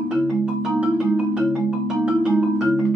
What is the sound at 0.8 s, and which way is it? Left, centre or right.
Marimba, centre.